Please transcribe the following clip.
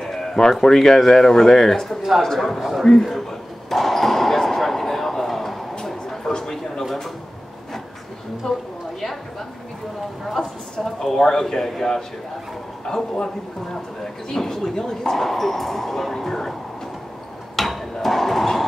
Mark, what are you guys at over there? You guys can try to get down first weekend in November. Oh, well, yeah, because I'm going to be doing all the draws and stuff. Oh, all right, okay, gotcha. I hope a lot of people come out to that, because he only gets about 50 people every year. And